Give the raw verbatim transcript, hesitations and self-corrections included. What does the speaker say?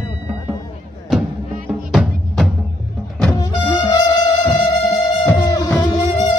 (no speech)